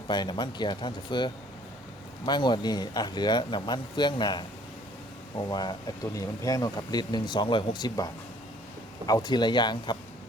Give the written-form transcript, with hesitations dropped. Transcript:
ไปน้ำมันเกียร์ทรานสเฟอร์ มางวดนี้อ่ะเหลือน้ำมันเฟืองหน้า เพราะว่าไอ้ตัวนี้มันแพงเนาะครับลิตรหนึ่ง260 บาท เอาทีละอย่างครับ